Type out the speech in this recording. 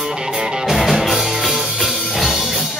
(no speech)